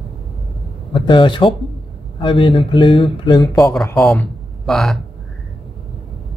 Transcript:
ម៉ូទ័រឈប់ហើយវានឹងភ្លឺភ្លើងពណ៌ក្រហមបាទ។